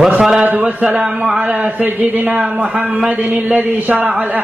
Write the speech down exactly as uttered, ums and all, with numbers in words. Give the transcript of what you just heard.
والصلاة والسلام على سيدنا محمد الذي شرع.